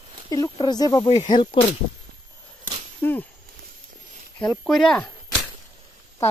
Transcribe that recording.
এই লোকটার যেভাবে হেল্প করেন, হেল্প কইরা।